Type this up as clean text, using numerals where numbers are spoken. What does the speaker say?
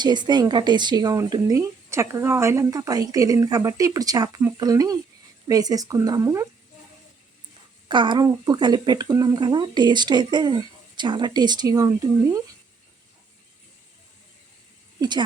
చేస్తే ఇంకా టేస్టీగా ఉంటుంది. చక్కగా ఆయిల్ అంతా పైకి తేలింది కాబట్టి ఇప్పుడు చేప ముక్కల్ని వేసేసుకుందాము. కారం ఉప్పు కలిపి పెట్టుకున్నాం కదా, టేస్ట్ అయితే చాలా టేస్టీగా ఉంటుంది. ఈ చేప.